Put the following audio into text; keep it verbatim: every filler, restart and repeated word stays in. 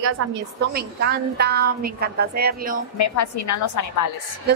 A mí esto me encanta, me encanta hacerlo. Me fascinan los animales. Los